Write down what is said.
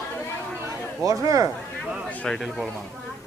Straight వెళ్ళిపోవాలి మనం.